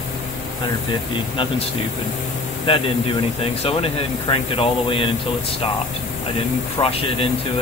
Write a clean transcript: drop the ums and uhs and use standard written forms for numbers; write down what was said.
150, nothing stupid. That didn't do anything, so I went ahead and cranked it all the way in until it stopped. I didn't crush it into